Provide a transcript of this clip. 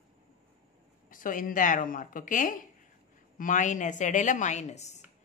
So இந்த arrow mark, okay, minus, இடையில minus.